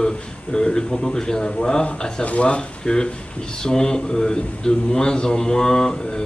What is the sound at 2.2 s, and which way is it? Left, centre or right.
Speech, left.